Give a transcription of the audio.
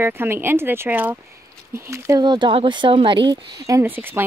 We were coming into the trail, the little dog was so muddy, and this explains.